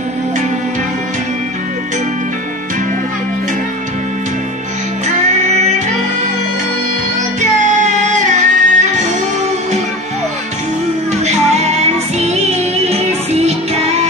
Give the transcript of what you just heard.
Anugerah-Mu Tuhan sisihkan.